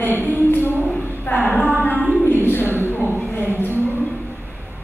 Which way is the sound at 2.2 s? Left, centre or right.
Left.